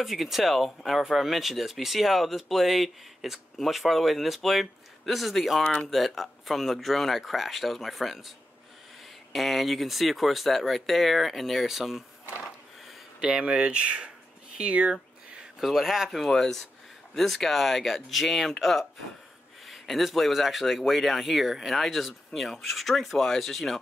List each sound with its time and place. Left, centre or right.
0.0 s speech: centre
5.6 s speech: centre
5.9 s speech: centre
9.3 s speech: centre
13.2 s speech: centre
15.6 s speech: centre